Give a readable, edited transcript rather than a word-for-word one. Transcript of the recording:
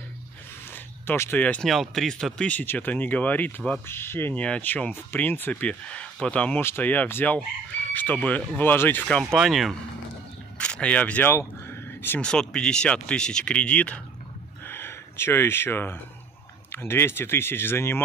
То, что я снял 300 тысяч, это не говорит вообще ни о чем в принципе, потому что я взял, чтобы вложить в компанию, я взял 750 тысяч кредит, что еще, 200 тысяч занимал.